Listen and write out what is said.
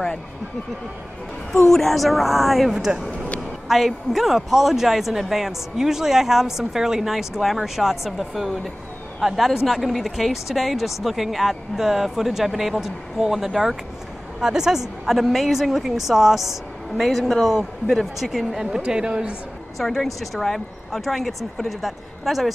Bread. Food has arrived! I'm going to apologize in advance. Usually I have some fairly nice glamour shots of the food. That is not going to be the case today, just looking at the footage I've been able to pull in the dark. This has an amazing looking sauce, amazing little bit of chicken and potatoes. So our drinks just arrived. I'll try and get some footage of that. But as I was